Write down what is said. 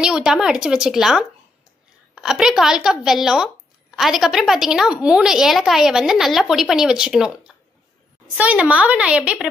தண்ணி ஊற்றாமல் அடித்து வச்சுக்கலாம். அப்புறம் 1/4 கப் வெல்லம், அதுக்கப்புறம் பார்த்தீங்கன்னா 3 ஏலக்காயை வந்து நல்லா பொடி பண்ணி வச்சுக்கணும். ஸோ இந்த மாவை நான் எப்படி